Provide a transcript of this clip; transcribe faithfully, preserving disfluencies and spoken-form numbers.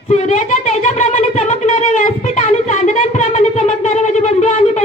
सूर्याच्या तेजाप्रमाणे चमकणारे व्यासपीठ आणि चांदण्यांप्रमाणे चमकणारे माझे बंधू आणि.